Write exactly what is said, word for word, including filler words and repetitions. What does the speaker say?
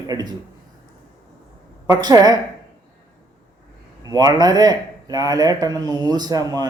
അടിച്ചു. പക്ഷേ വളരെ ലാലേട്ടന് നൂറ് ശതമാനം.